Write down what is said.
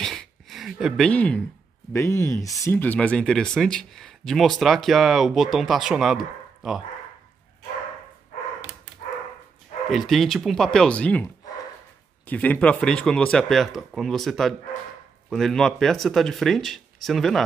É bem, bem simples, mas é interessante de mostrar que o botão tá acionado. Ó. Ele tem tipo um papelzinho que vem pra frente quando você aperta. Quando ele não aperta, você tá de frente, você não vê nada.